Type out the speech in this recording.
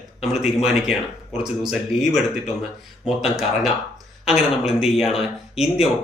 നമ്മൾ തീരുമാനിക്കുകയാണ് കുറച്ച് ദിവസം ലീവ് എടുത്തിട്ടൊന്ന് മൊത്തം കറങ്ങാം. അങ്ങനെ നമ്മൾ എന്ത് ചെയ്യാണ്, ഇന്ത്യ.